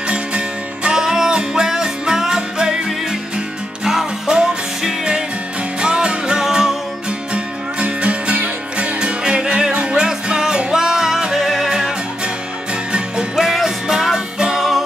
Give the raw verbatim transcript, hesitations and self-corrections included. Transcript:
Oh, where's my baby? I hope she ain't all alone. And then where's my wallet? Where's my phone?